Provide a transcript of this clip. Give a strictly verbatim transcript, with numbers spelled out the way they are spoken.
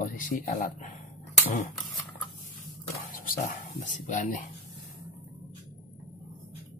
Posisi alat. Hmm. Susah masih berani.